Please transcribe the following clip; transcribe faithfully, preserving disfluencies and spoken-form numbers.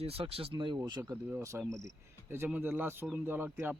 Success नाही होऊ शकत व्यवसायामध्ये. त्याच्यामध्ये लाज सोडून द्यावं लागते. आप.